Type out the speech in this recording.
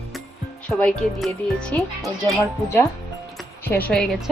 সবাইকে দিয়ে দিয়েছি। এই যে আমার পূজা শেষ হয়ে গেছে।